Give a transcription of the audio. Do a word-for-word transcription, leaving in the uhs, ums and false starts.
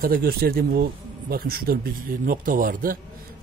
Arkada gösterdiğim bu, bakın şurada bir nokta vardı.